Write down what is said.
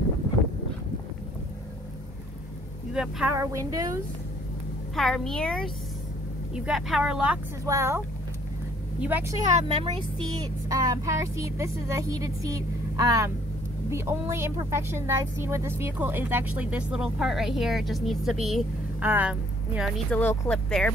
You got power windows, power mirrors, you've got power locks as well. You actually have memory seats, power seat. This is a heated seat. The only imperfection that I've seen with this vehicle is actually this little part right here. It just needs to be, you know, needs a little clip there.